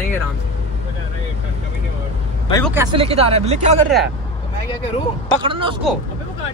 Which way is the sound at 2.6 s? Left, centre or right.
Centre.